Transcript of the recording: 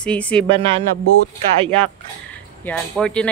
CC banana boat kayak. Yan, 49.